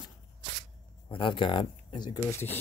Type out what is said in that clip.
What I've got is it goes to